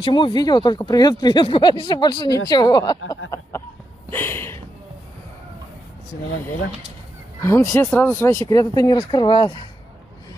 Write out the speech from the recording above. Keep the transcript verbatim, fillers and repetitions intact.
Почему в видео только привет-привет говоришь и больше ничего? С Новым годом. Он все сразу свои секреты-то не раскрывает.